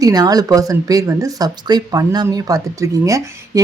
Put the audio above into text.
4% பேர் வந்து சப்ஸ்கிரைப் பண்ணாமையே பார்த்துட்ருக்கீங்க.